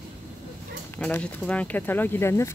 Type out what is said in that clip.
Voilà, j'ai trouvé un catalogue, il est à 9.